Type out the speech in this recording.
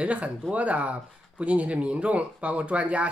也是很多的啊，不仅仅是民众，包括专家。